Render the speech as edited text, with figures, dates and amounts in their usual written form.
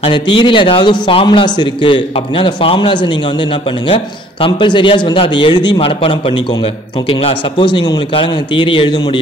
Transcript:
அந்த தியரியில் ஏதாவது ஃபார்முலாஸ் இருக்குது அப்படின்னா அந்த ஃபார்முலாஸை நீங்கள் வந்து என்ன பண்ணுங்கள், கம்பல்சரியாஸ் வந்து அதை எழுதி மனப்பாடம் பண்ணிக்கோங்க. ஓகேங்களா? சப்போஸ் நீங்கள் உங்களுக்காக அந்த தியரி எழுத முடியல.